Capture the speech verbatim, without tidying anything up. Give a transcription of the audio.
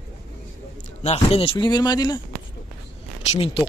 Narxga necha pulga bermadinglar? uch ming.